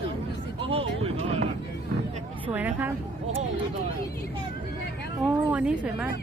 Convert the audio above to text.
สวยนะคะ โอ้อันนี้สวยมาก